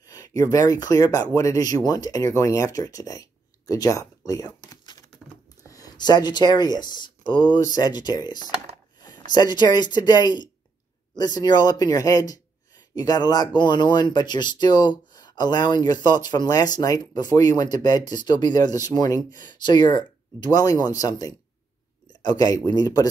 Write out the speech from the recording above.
You're very clear about what it is you want, and you're going after it today. Good job, Leo. Sagittarius. Oh, Sagittarius. Sagittarius, today, listen, you're all up in your head. You got a lot going on, but you're still allowing your thoughts from last night before you went to bed to still be there this morning. So you're dwelling on something. Okay, we need to put a